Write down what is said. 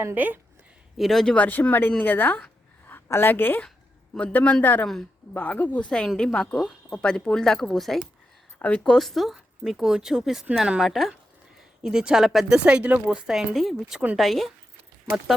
అండి ఈరోజు వర్షం పడింది కదా, అలాగే ముద్దమందారం బాగా పూసాయండి. మాకు ఓ 10 పూలు దాకా పూసాయి. అవి కోస్తూ మీకు చూపిస్తున్నాను అన్నమాట. ఇది చాలా పెద్ద సైజులో పూస్తాయండి, విచ్చుకుంటాయి మొత్తం.